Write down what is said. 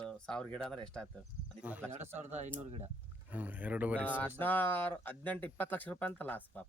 1000 ಗಿಡ ಅಂದ್ರೆ ಎಷ್ಟಾಯ್ತು? ಒಂದ್ 20 ಲಕ್ಷ. 2500 ಗಿಡ. 2.5. 16, 18, 20 ಲಕ್ಷ ರೂಪಾಯಿ ಅಂತ ಲಾಸ್ ಪಾಪ.